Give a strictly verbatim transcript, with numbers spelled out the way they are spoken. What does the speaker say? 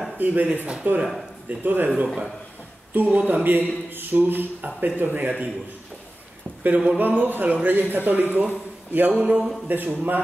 Y benefactora de toda Europa, tuvo también sus aspectos negativos. Pero volvamos a los Reyes Católicos y a uno de sus más